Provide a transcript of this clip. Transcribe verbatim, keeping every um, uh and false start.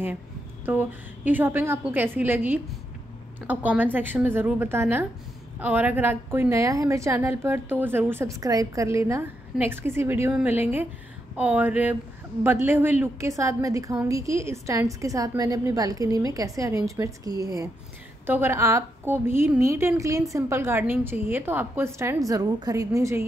हैं। तो ये शॉपिंग आपको कैसी लगी आप कमेंट सेक्शन में ज़रूर बताना, और अगर आप कोई नया है मेरे चैनल पर तो ज़रूर सब्सक्राइब कर लेना। नेक्स्ट किसी वीडियो में मिलेंगे और बदले हुए लुक के साथ मैं दिखाऊंगी कि स्टैंड्स के साथ मैंने अपनी बालकनी में कैसे अरेंजमेंट्स किए हैं। तो अगर आपको भी neat and clean simple gardening चाहिए तो आपको स्टैंड ज़रूर ख़रीदनी चाहिए।